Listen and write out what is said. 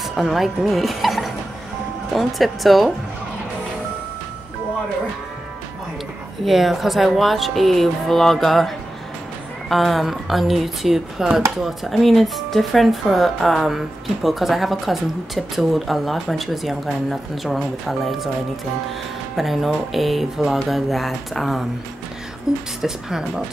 Unlike me. Don't tiptoe. Water. Yeah, because I watch a vlogger on YouTube, her daughter. I mean, it's different for people, because I have a cousin who tiptoed a lot when she was younger and nothing's wrong with her legs or anything. But I know a vlogger that, oops, this pan about